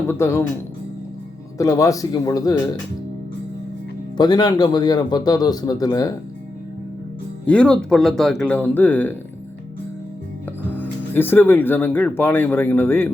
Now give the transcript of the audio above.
புத்தகத்தில் வாசிக்கும் பொழுது 14ஆம் அதிகாரம் 10வது வசனத்தில் ஈரோத் பள்ளத்தாக்கில் இஸ்ரவேல் ஜனங்கள் பாளையம் இறங்கினதை.